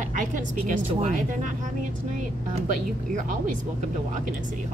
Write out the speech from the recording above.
I couldn't speak as to why they're not having it tonight, but you're always welcome to walk into City Hall.